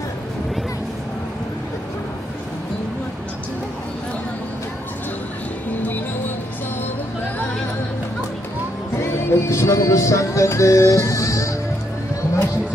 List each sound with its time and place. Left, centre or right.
5.7 s music: left
8.9 s music: left